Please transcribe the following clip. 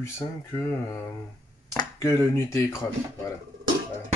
Plus sain que le Nutri-Crotte. Voilà.